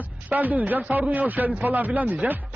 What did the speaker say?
Ben döneceğim, Sardunya hoş geldiniz falan filan diyeceğim.